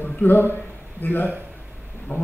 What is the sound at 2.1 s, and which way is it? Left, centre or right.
Speech, left.